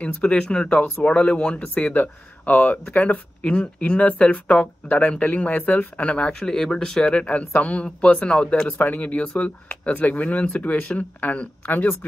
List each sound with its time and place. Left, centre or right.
0.0 s speech: left
2.9 s speech: left
6.5 s speech: centre; by 11.9 s left